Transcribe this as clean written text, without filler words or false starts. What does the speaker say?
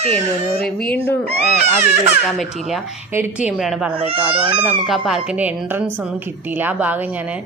ചെയ്യേണ്ടി വന്നു. വീണ്ടും ആ വീഡിയോ എടുക്കാൻ പറ്റിയില്ല. എഡിറ്റ് ചെയ്യുമ്പോഴാണ് പറഞ്ഞത് കേട്ടോ. അതുകൊണ്ട് നമുക്ക് ആ പാർക്കിന്റെ എൻട്രൻസ് ഒന്നും കിട്ടിയില്ല. ആ ഭാഗം ഞാൻ